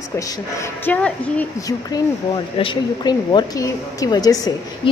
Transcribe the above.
question, क्या ये Ukraine war, Russia Ukraine war की वजह से ये